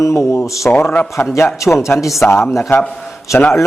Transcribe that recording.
หมู่สรพัญญะช่วงชั้นที่ 3 นะครับ ชนะ